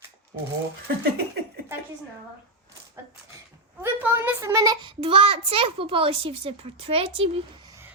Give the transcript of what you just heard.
Ого. Так і знала. От. Ви пам'ятаєте, мене два цих попалися все по третій.